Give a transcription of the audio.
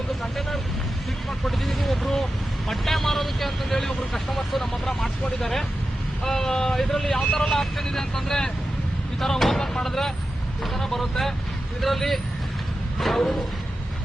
ಒಂದು container fix ಮಾಡ್ಕೊಟ್ಟಿದ್ದೀವಿ. ಇದು ಒಬ್ರು ಬಟ್ಟೆ ಮಾರೋದಕ್ಕೆ ಅಂತಂದೇಳಿ ಒಬ್ರು ಕಸ್ಟಮರ್ಸ್ ನಮ್ಮ ಹತ್ರ ಮಾಡಿಸ್ಕೊಂಡಿದ್ದಾರೆ. ಇದರಲ್ಲಿ ಯಾವ ತರ ಎಲ್ಲ ಆಪ್ಷನ್ ಇದೆ ಅಂತಂದ್ರೆ, ಈ ತರ ಓಪನ್ ಮಾಡಿದ್ರೆ ಈ ತರ ಬರುತ್ತೆ. ಇದರಲ್ಲಿ ನಾವು.